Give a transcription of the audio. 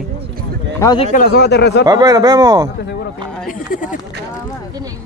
Así que las hojas de resorte. Pues, nos vemos.